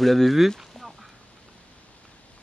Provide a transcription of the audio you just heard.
Vous l'avez vu? Non.